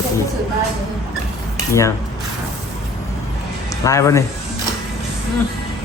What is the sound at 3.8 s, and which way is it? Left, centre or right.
Speech, centre.